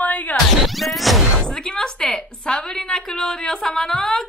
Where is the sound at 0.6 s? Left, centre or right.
Centre.